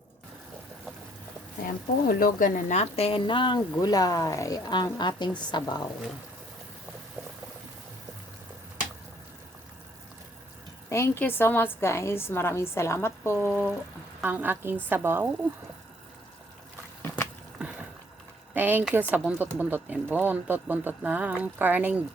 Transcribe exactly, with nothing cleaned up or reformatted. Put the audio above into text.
Ayan po, hulugan na natin ng gulay ang ating sabaw. Thank you so much, guys. Maraming salamat po ang aking sabaw. Thank you sa buntot-buntot yan. Buntot-buntot ng karneng.